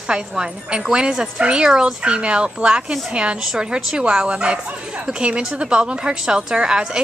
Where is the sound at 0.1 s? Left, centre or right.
Centre.